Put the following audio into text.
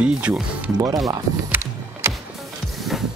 Vídeo, bora lá!